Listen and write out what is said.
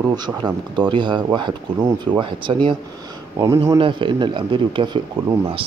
مرور شحنة مقدارها 1 كولوم في 1 ثانية، ومن هنا فإن الأمبير يكافئ كولوم مع.